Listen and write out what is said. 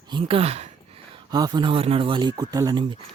ఇంకా half an hour నడవాలి ఈ గుట్టలని.